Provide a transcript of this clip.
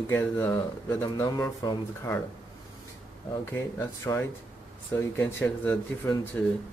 Get the random number from the card. Okay, let's try it. So you can check the different.